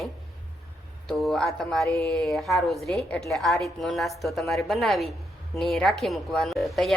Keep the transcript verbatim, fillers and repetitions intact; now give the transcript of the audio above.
તો આ તમારે સારો જ રહે. એટલે આ રીતનો નાસ્તો તમારે બનાવી ને રાખી મૂકવાનો તૈયાર.